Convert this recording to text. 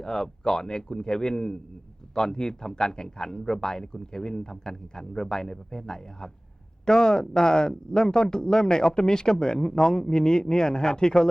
ก่อนเนี่ยคุณเควินตอนที่ทำการแข่งขันเรือใบเนี่ยคุณเควินทำการแข่งขันเรือใบในประเภทไหนอะครับ ก็เริ่มต้นเริ่มใน Optimist ก็เหมือนน้องมินิเนี่ยนะฮะที่เขา